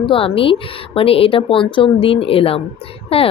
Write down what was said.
আমি মানে এটা পঞ্চম দিন এলাম। হ্যাঁ।